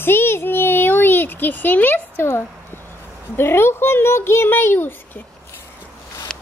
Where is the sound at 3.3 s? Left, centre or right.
Left.